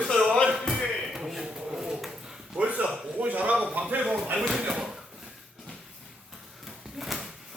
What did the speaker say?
있어요. 벌써 오고 잘하고 방패 보고 많이 멋있네요.